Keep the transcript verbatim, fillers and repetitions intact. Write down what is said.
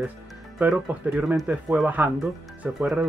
Pero posteriormente fue bajando, se fue reduciendo.